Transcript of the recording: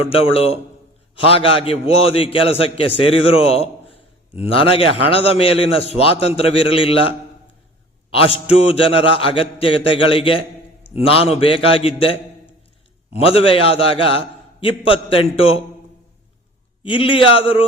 ದೊಡ್ಡವಳು. ಹಾಗಾಗಿ ಓದಿ ಕೆಲಸಕ್ಕೆ ಸೇರಿದರೂ ನನಗೆ ಹಣದ ಮೇಲಿನ ಸ್ವಾತಂತ್ರ್ಯವಿರಲಿಲ್ಲ. ಅಷ್ಟೂ ಜನರ ಅಗತ್ಯತೆಗಳಿಗೆ ನಾನು ಬೇಕಾಗಿದ್ದೆ. ಮದುವೆಯಾದಾಗ 28. ಇಲ್ಲಿಯಾದರೂ.